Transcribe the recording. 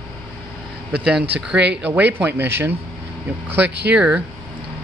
But then to create a waypoint mission, you click here.